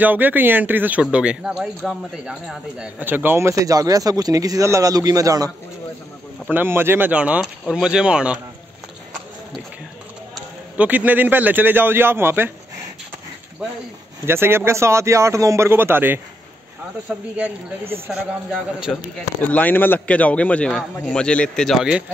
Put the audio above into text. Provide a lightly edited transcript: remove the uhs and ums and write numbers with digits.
जाओगे कहीं एंट्री से छोड़ दोगे? ना भाई, गांव में तो जाएंगे, यहाँ तो जाएगा। अच्छा, गांव में से जाओगे, ऐसा कुछ नहीं किसी से लगा लूगी मैं जाना, अपना मजे में जाना और मजे में आना। ठीक है, तो कितने दिन पहले चले जाओ जी आप वहाँ पे? जैसे कि आपके 7 या 8 नवंबर को बता रहे हैं। हाँ, तो सबकी गैरी जुड़ेगी जब सारा गांव जाएगा तो सबकी गैरी। तो लाइन में लग के जाओगे, मजे में, मजे लेते जाओगे।